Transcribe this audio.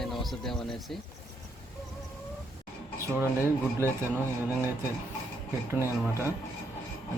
వస్తుందేమో అనేసి. చూడండి, గుడ్లు అయితేను ఈ విధంగా అయితే పెట్టున్నాయి అనమాట.